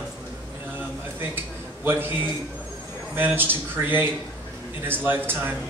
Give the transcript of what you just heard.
I think what he managed to create in his lifetime.